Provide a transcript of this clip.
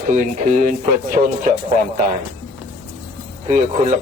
ฟื้นคืนพระชนม์จากความตาย เพื่อคุณ